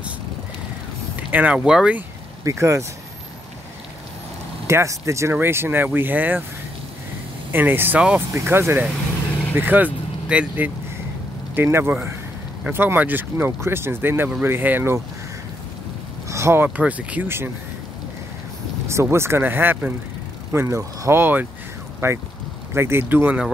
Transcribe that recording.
And I worry because that's the generation that we have, and they soft because of that. Because they never, I'm talking about just, you know, Christians, they never really had no hard persecution. So what's going to happen when the hard, like they do in the